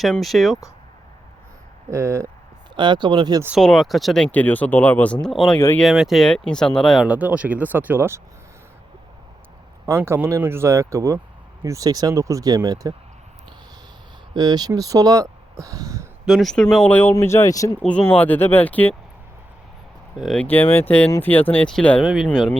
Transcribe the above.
Bir şey yok. Ayakkabının fiyatı sol olarak kaça denk geliyorsa dolar bazında ona göre GMT'ye insanlar ayarladı. O şekilde satıyorlar. Uncommon en ucuz ayakkabı 189 GMT. Şimdi sola dönüştürme olayı olmayacağı için uzun vadede belki GMT'nin fiyatını etkiler mi bilmiyorum.